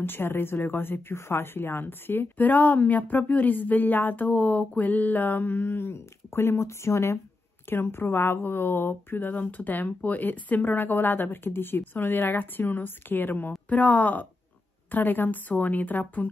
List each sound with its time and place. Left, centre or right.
0.0 s a woman's voice: left